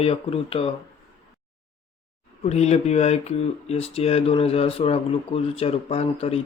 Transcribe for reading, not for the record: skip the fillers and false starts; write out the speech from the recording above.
यकृत. पुढील PYQ STI 2016. ग्लुकोजच्या रूपांतर.